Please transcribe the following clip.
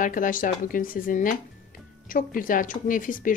Arkadaşlar bugün sizinle çok güzel, çok nefis bir